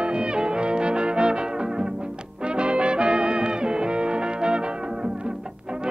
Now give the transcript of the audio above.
(no speech)